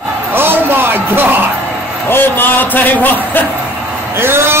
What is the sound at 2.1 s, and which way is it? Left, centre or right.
Speech, left.